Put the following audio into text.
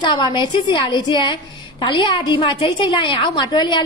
ကြပါမယ်ချစ်စရာလေးချင်း။ဒါလေးကဒီမှာဂျိတ်ချိတ်လိုက်ရင်အောက်မှာတွဲလျက်။